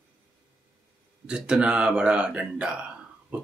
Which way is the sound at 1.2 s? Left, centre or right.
Centre.